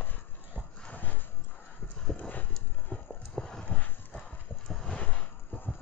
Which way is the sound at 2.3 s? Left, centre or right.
Left.